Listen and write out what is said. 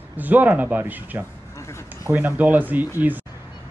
Zorana Barišića, koji nam dolazi iz...